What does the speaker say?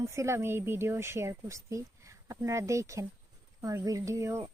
ছিল, আমি এই ভিডিও শেয়ার করছি, আপনারা দেখেন আমার ভিডিও।